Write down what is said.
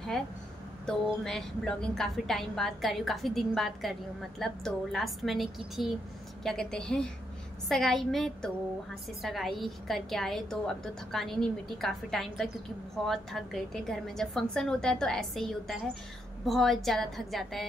है। तो मैं ब्लॉगिंग काफ़ी टाइम बाद कर रही हूँ, काफ़ी दिन बाद कर रही हूँ मतलब। तो लास्ट मैंने की थी क्या कहते हैं सगाई में, तो वहाँ से सगाई करके आए तो अब तो थकान ही नहीं मिटी काफ़ी टाइम तक, क्योंकि बहुत थक गए थे। घर में जब फंक्शन होता है तो ऐसे ही होता है, बहुत ज़्यादा थक जाता है।